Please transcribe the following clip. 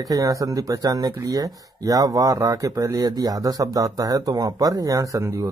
देखिए यहाँ संधि पहचानने के लिए या वा रा के पहले यदि आधा शब्द आता है तो वहां पर यह संधि होती।